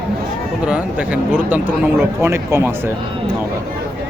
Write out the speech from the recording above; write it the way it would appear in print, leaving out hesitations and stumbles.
বন্ধুরা দেখেন গরুর দাম তুলনামূলক অনেক কম আছে নওগাঁ।